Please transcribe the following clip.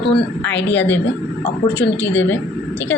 নতুন আইডিয়া দেবে, অপরচুনিটি দেবে, ঠিক আছে।